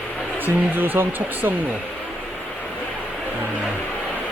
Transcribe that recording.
진주성 촉석루.